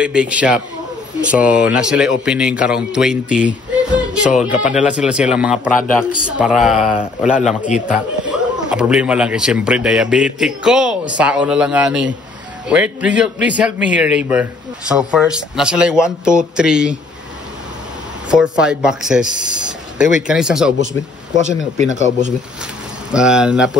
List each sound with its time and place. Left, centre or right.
0.0 s a man's voice: centre
18.3 s a man's voice: centre
21.8 s speech: left
23.1 s a man's voice: centre